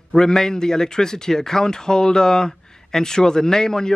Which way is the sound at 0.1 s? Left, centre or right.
Centre.